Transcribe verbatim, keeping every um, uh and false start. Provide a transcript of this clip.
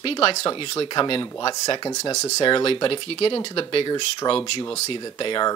Speedlights don't usually come in watt seconds necessarily, but if you get into the bigger strobes, you will see that they are